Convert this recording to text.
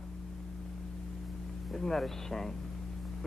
Isn't that a shame?